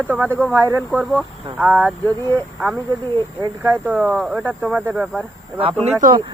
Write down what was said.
তোমাদেরকেও ভাইরাল করব। আর যদি আমি যদি এড খাই তো ওটা তোমাদের ব্যাপার। এবার আপনি তো।